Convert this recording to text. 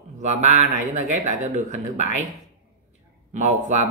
và 3 này chúng ta ghép lại cho được hình thứ 7. 1 và.